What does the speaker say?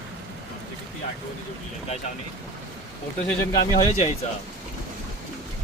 आमचे किती आठवणी जोडलेले आहेत. काय श्रावणी, फोटो सेशन का आम्ही हयच यायचा.